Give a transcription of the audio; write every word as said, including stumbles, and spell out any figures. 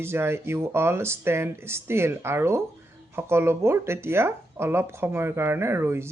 যায়। You all stand still. আৰু সকলোবোৰ তেতিয়া অলপ সময়ৰ কাৰণে ৰৈ যায়।